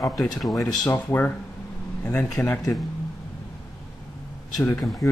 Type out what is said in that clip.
Update to the latest software and then connect it to the computer.